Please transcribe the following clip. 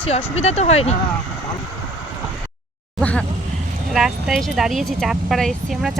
অসুবিধা তো হয়নি। রাস্তায় এসে দাঁড়িয়েছি, চাঁদপাড়া এসেছি আমরা।